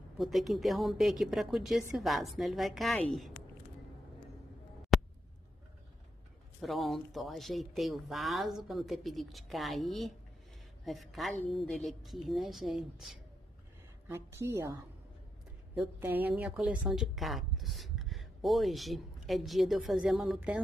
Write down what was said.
Vou ter que interromper aqui para acudir esse vaso, senão ele vai cair. Pronto, ó, ajeitei o vaso para não ter perigo de cair. Vai ficar lindo ele aqui, né, gente? Aqui, ó, eu tenho a minha coleção de cactos. Hoje é dia de eu fazer a manutenção.